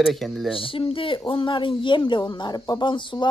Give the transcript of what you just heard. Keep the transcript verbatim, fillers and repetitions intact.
Kendilerine. Şimdi onların yemle onları. Baban sula.